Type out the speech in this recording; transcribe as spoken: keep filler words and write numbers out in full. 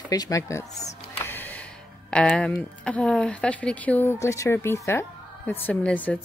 Fridge magnets. Um, uh, that's pretty cool. Glitter Ibiza with some lizards.